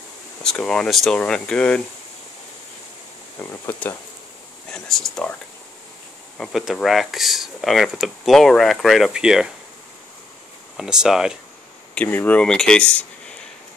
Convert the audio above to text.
Husqvarna's still running good. I'm going to put the, man, this is dark. I'm going to put the racks, I'm going to put the blower rack right up here on the side. Give me room in case.